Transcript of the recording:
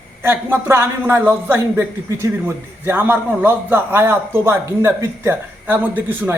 একমাত্র আমি মনে হয় লজ্জাহীন ব্যক্তি পৃথিবীর মধ্যে, যে আমার কোনো লজ্জা, আয়া, তোবা, গিন্ডা, পিত্তা এর মধ্যে কিছু নাই।